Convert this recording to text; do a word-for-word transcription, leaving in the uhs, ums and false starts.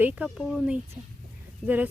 Дика полуниця. Зараз.